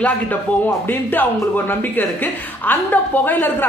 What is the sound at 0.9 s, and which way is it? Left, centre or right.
A woman's voice, left.